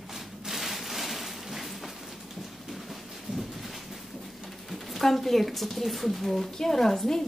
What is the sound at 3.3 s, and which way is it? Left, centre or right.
Thunder, centre.